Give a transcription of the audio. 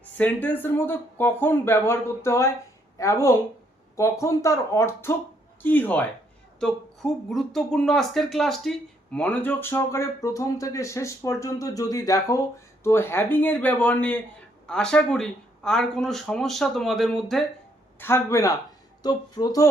সেন্টেন্সের মধ্যে কখন ব্যবহার করতে হয় এবং কখন তার অর্থ কি হয়। তো খুব গুরুত্বপূর্ণ আজকের ক্লাসটি, মনোযোগ সহকারে প্রথম থেকে শেষ পর্যন্ত যদি দেখো তো হ্যাভিংয়ের ব্যবহার নিয়ে আশা করি আর কোনো সমস্যা তোমাদের মধ্যে থাকবে না। তো প্রথম।